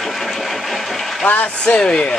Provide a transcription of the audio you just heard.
Last serious.